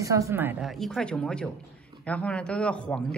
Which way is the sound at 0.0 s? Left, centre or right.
Centre.